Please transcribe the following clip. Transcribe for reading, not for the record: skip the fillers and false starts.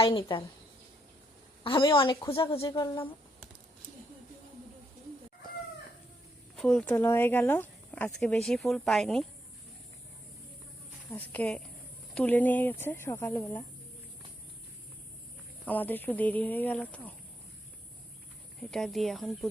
পাইনি তাল, আমি অনেক খোঁজাখুঁজি করলাম। ফুল তোলা হয়ে গেল। আজকে বেশি ফুল পাইনি, আজকে তুলে নিয়ে গেছে সকালবেলা। আমাদের একটু দেরি হয়ে গেল তো, এটা দিয়ে এখন।